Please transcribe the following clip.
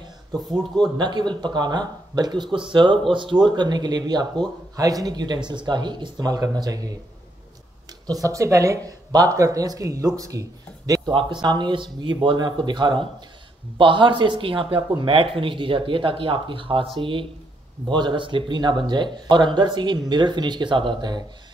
तो फूड को न केवल पकाना बल्कि उसको सर्व और स्टोर करने के लिए भी आपको हाइजीनिक यूटेंसिल्स का ही इस्तेमाल करना चाहिए। तो सबसे पहले बात करते हैं इसकी लुक्स की। देख तो आपके सामने ये बॉल मैं आपको दिखा रहा हूँ। बाहर से इसकी यहाँ पे आपको मैट फिनिश दी जाती है ताकि आपके हाथ से ये बहुत ज़्यादा स्लिपरी ना बन जाए, और अंदर से ये मिरर फिनिश के साथ आता है।